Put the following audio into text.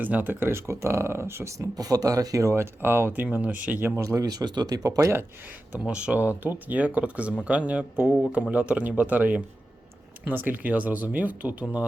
Зняти кришку та щось, ну, пофотографувати, а от іменно ще є можливість щось тут і попаять, тому що тут є коротке замикання по акумуляторній батареї. Наскільки я зрозумів, тут у нас